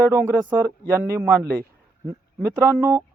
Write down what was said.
Dongre sir यांनी मांडले. मित्रांनो.